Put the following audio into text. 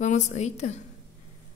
Vamos. Eita!